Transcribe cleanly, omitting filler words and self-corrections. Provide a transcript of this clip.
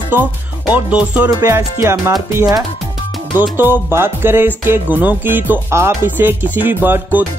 दोस्तों, और 200 रुपया इसकी MRP है। दोस्तों बात करें इसके गुणों की तो आप इसे किसी भी बर्ड को